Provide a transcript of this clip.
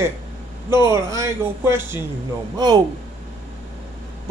Lord, I ain't gonna question you no more.